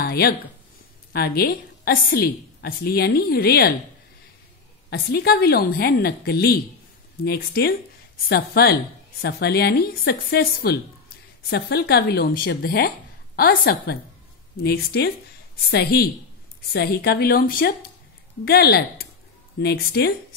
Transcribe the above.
आगे असली, असली यानी रियल, असली का विलोम है नकली। नेक्स्ट is सफल, सफल यानी सक्सेसफुल, सफल का विलोम शब्द है असफल। नेक्स्ट is सही, सही का विलोम शब्द गलत। Next is